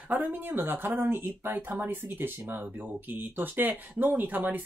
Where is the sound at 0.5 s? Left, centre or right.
Right.